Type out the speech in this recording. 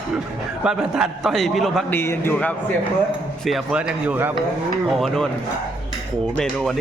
บ้านประธานต้อยพี่ลมพักดียังอยู่ครับ เสียเฟิร์ส เสียเฟิร์สยังอยู่ครับ โอ้โหโดน โหเมนูวันนี้